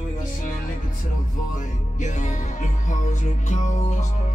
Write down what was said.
We gon' send that nigga to the void, yeah. New hoes, new clothes.